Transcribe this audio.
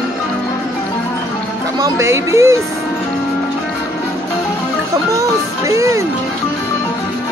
Come on, babies. Come on, spin.